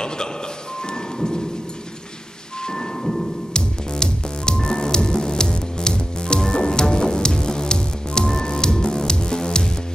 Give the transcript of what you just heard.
等等。